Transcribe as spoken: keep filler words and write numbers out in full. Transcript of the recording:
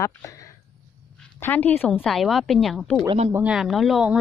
ท่านที่สงสัยว่าเป็นอย่างปลูกแล้วมันบ่งามเนาะลอง